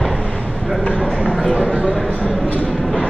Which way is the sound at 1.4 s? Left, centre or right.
Centre.